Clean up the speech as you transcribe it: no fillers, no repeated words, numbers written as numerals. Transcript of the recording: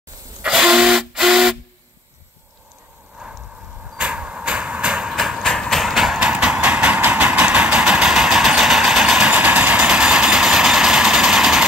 (no speech)